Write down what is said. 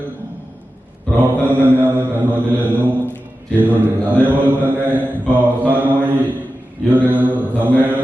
പ്രവർത്തനം തന്നെയാണ് കണ്ണൂരിൽ എന്നും ചെയ്തുകൊണ്ടിരിക്കുന്നത്. അതേപോലെ തന്നെ ഇപ്പൊ അവസാനമായി ഈ ഒരു സമ്മേളനം.